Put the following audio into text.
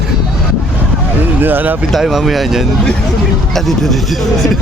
Hanapin tayo mamaya niyan. Ah, dito, dito.